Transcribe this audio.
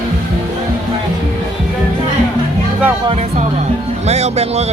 ไม่เอาแบงค์ร้อย